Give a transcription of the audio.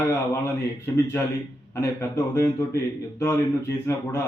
వాళ్ళని క్షమించాలి అనే పెద్ద హృదయంతో యుద్ధాలు ఎన్నో చేసినా కూడా.